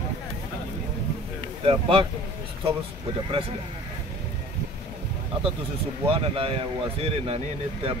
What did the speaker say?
The buck stops with the president. Hata tusisumbuane na waziri na nini, the